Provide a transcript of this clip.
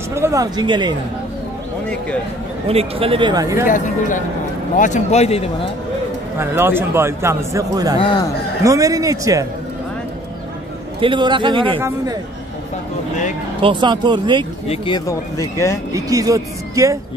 Pul qilmami jingalakni? 12. 12 qilib bermading. Egasini qo'ylari. Lochinboy deydi mana. Mana Lochinboy ukamizni qo'ylari. Nomeri nechi? Telefon raqami nechi? 94lik 94lik 232 232.